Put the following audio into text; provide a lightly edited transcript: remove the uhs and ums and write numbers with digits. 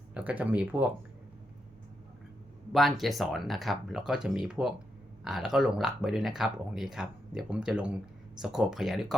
แล้วก็จะมีพวก ว่านเกสรนะครับ แล้วก็จะมีพวกแล้วก็ลงหลักไปด้วยนะครับองค์นี้ครับ เดี๋ยวผมจะลงสโคปขยายด้วยกล้อง